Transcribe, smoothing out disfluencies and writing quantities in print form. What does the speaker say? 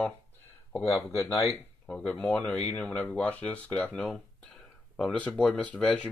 Hope you have a good night or a good morning or evening whenever you watch this. Good afternoon. This is your boy, Mr. Veggie.